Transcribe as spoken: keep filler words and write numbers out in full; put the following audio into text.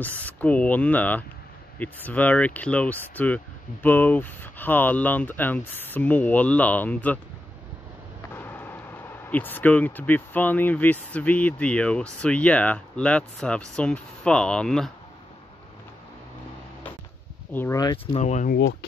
Skåne. It's very close to both Halland and Småland. It's going to be fun in this video, so yeah, let's have some fun. Alright, now I'm walking.